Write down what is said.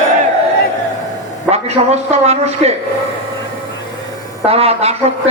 বাকি সমস্ত মানুষকে তারা দাসত্বে।